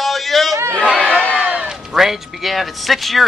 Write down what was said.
All you? Yeah! Range began its 6-year